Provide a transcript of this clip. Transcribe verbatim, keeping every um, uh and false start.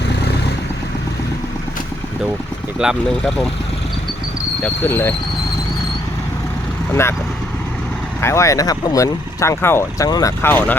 ดูอีกลำหนึ่งครับผม เดี๋ยวขึ้นเลย น้ำหนัก ขายอ้อยนะครับ ก็เหมือนช่างเข้าช่างน้ำหนักเข้านะครับ